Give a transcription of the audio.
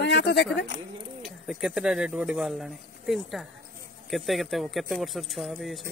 ତ ଦେଖିବେ। କେତେଟା ଡେଡ୍ ବଡି ବାହାରିଲାଣି? ତିନିଟା। କେତେ କେତେ କେତେ ବର୍ଷର ଛୁଆ ହେବେ?